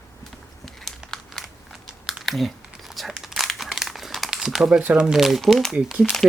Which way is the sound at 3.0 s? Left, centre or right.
Centre.